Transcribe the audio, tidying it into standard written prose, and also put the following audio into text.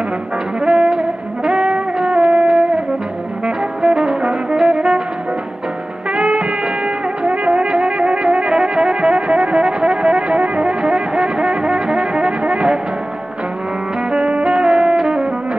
(no speech)